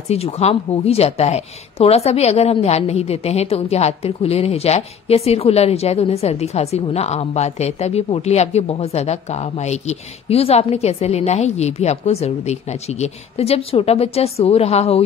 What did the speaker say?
जुकाम हो ही जाता है। थोड़ा सा भी अगर हम ध्यान नहीं देते हैं तो उनके हाथ पैर खुले रह जाए या सिर खुला रह जाए तो उन्हें सर्दी खांसी होना आम बात है। तब ये पोटली आपके बहुत ज्यादा काम आएगी। यूज आपने कैसे लेना है ये भी आपको जरूर देखना चाहिए। तो जब छोटा बच्चा सो रहा हो।